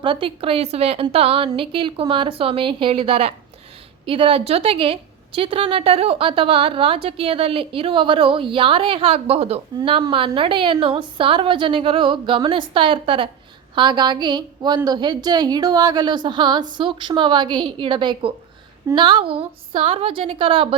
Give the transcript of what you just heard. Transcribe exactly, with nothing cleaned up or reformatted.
ಪ್ರತಿಕ್ರಿಯಿಸುವೆ ಅಂತ ನಿಖಿಲ್ ಕುಮಾರಸ್ವಾಮಿ ಹೇಳಿದ್ದಾರೆ. ಇದರ ಜೊತೆಗೆ ಚಿತ್ರನಟರು ಅಥವಾ ರಾಜಕೀಯದಲ್ಲಿ ಇರುವವರು ಯಾರೇ ಆಗಬಹುದು, ನಮ್ಮ ನಡೆಯನ್ನು ಸಾರ್ವಜನಿಕರು ಗಮನಿಸ್ತಾ ಇರ್ತಾರೆ. ಹಾಗಾಗಿ ಒಂದು ಹೆಜ್ಜೆ ಇಡುವಾಗಲೂ ಸಹ ಸೂಕ್ಷ್ಮವಾಗಿ ಇಡಬೇಕು. ನಾವು ಸಾರ್ವಜನಿಕರ.